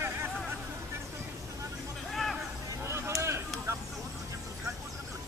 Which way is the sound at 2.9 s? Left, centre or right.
Right.